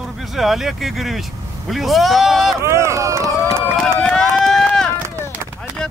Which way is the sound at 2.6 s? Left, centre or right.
Right.